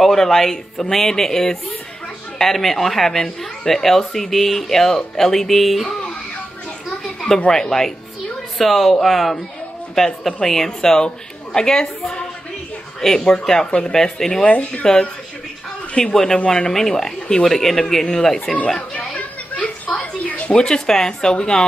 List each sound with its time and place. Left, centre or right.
0.0 s speech: centre
7.3 s speech: centre
13.7 s speech: left
13.9 s speech: centre
14.4 s speech: left
15.9 s speech: centre
18.8 s a sound: left
20.5 s speech: centre